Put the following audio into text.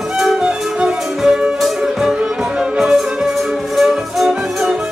(no speech)